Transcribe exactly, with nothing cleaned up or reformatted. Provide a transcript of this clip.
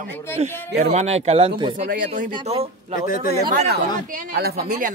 Hermana Escalante. Como solo ella dos invitó, la otra no es hermana, a la familia.